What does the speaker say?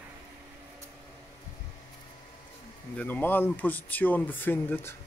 In der normalen Position befindet.